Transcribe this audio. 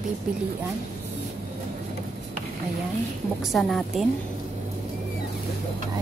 Pipilian. Ayan, buksan natin.